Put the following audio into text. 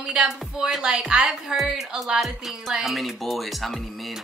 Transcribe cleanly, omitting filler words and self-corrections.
Me that before. Like, I've heard a lot of things. Like, how many boys, how many men?